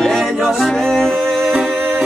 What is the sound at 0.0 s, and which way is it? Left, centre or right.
A capella, centre.